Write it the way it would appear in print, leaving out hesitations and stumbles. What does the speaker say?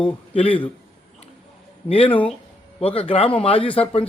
తెలియదు. నేను ఒక గ్రామ మాజీ సర్పంచ్.